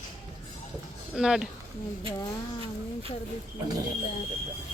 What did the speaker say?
ನೋಡಿ. ಮೀನು ಸಾರು.